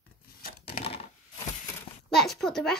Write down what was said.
Let's put the rest